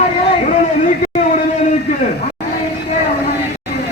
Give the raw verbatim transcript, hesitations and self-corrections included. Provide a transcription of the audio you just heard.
உடனே நீக்கு, உடனே நீக்கு.